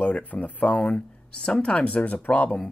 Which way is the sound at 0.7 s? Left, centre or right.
Centre.